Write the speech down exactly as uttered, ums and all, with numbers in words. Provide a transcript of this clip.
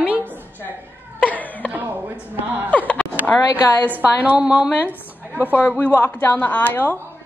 Me? No, it's not. All right, guys, final moments before we walk down the aisle.